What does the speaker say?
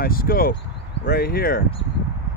My scope right here.